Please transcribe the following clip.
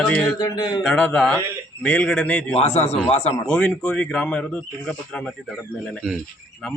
ನದಿ ದಡದ ಮೇಲ್ಗಡೆನೆ ಇದೀವಿ. ವಾಸ ಗೋವಿನ ಕೋವಿ ಗ್ರಾಮ ಇರೋದು ತುಂಗಭದ್ರಾ ನದಿ ದಡದ ಮೇಲೆನೆ. ನಮ್ಮ.